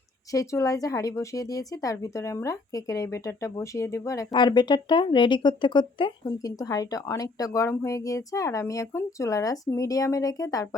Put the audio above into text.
সেই চুলায় যে হাঁড়ি বসিয়ে দিয়েছি তার ভিতরে আমরা কেকের এই বেটারটা বসিয়ে দেবো। আর বেটারটা রেডি করতে করতে এখন কিন্তু হাঁড়িটা অনেকটা গরম হয়ে গিয়েছে। আর আমি এখন চুলার আঁচ মিডিয়ামে রেখে তারপর।